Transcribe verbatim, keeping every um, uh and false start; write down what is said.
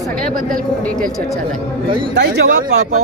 सगळ्याबद्दल खूप डिटेल चर्चा झाली. ताई, जेव्हा प- पवार.